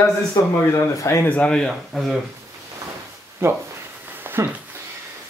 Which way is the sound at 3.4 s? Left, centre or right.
Right.